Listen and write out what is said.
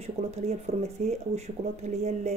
الشوكولاتة اللي هي الفرماسيه أو الشوكولاتة اللي هي.